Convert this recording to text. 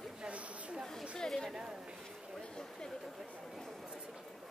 Avec les super.